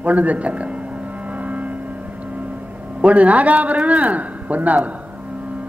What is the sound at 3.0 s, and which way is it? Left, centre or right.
Speech, right.